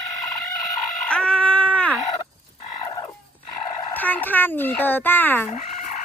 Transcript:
啊！看看你的蛋。